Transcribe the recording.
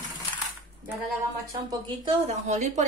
Y ahora le vamos a echar un poquito de ajonjolí por